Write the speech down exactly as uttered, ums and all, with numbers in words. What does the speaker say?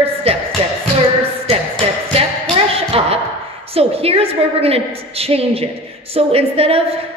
Step, step, slur, step, step, step, brush up. So here's where we're gonna change it. So instead of